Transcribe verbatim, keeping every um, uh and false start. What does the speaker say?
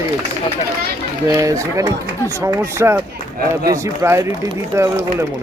যে সেখানে কি কি সমস্যা আহ, বেশি প্রায়োরিটি দিতে হবে বলে মনে?